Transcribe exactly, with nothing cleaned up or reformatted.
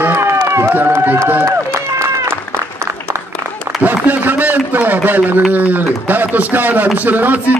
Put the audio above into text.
Cristiano anche te. L'affiancamento, bella, dalla Toscana, Lucia Nerozzi.